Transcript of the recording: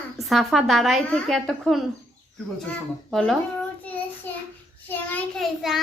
সাফা দাঁড়াই থেকে এতক্ষণ কি বলছো শোনো। বলো। রুটি সেমাই খাইছে।